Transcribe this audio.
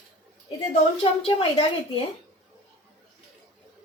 इथे 2 चमचे मैदा घेतेय.